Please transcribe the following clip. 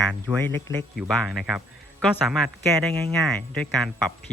การย้วยเล็กๆ อยู่บ้างนะครับ ก็สามารถแก้ได้ง่าย ๆ ด้วยการปรับ